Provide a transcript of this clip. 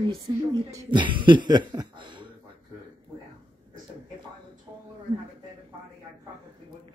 Recently too. Yeah. I would if I could. Well, listen, if I were taller and had a better body, I probably wouldn't.